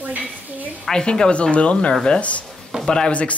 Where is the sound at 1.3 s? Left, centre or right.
Left.